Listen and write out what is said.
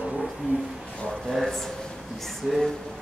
Всемогутній Отець і Син.